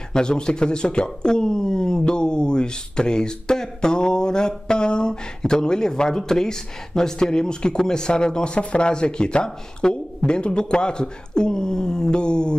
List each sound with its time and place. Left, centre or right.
0.1 s speech: centre